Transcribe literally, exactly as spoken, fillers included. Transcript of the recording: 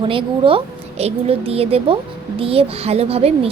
ধনে গুঁড়ো এগুলো দিয়ে দেব। দিয়ে ভালোভাবে।